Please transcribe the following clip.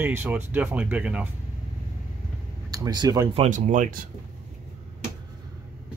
So it's definitely big enough. Let me see if I can find some lights.